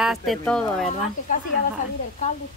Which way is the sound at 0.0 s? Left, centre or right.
Centre.